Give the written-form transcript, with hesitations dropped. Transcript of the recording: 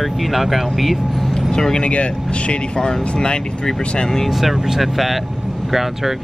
Turkey, not ground beef. So we're gonna get Shady Farms, 93% lean, 7% fat ground turkey.